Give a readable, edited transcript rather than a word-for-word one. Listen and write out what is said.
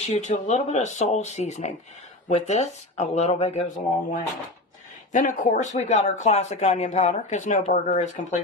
You to a little bit of soul seasoning. With this, a little bit goes a long way. Then, of course, we've got our classic onion powder, because no burger is complete.